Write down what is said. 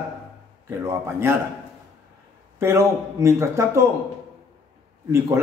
que lo apañara. Pero mientras tanto, Nicolás